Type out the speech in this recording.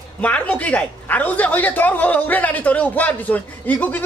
মার মুখী গাইল। আর অউ যে কইলে তোর হউরে নানি তোরে উপহার দিছইন, ইগু কিন্তু